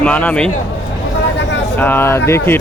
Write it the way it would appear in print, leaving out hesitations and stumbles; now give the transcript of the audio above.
মানামি দেখি।